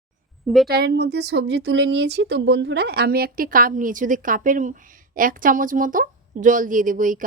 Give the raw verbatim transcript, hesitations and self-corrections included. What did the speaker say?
বেটারের মধ্যে সবজি তুলে নিয়েছি। তো বন্ধুরা, আমি একটি কাপ নিয়েছি, যদি কাপের এক চামচ মতো জল দিয়ে দেবো এই।